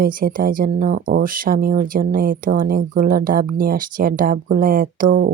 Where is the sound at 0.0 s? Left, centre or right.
Right.